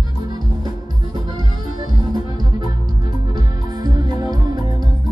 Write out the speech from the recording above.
Soy el hombre más.